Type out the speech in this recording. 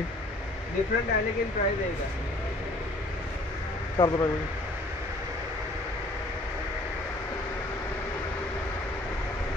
Different है लेकिन price एक है। कर दो भाई।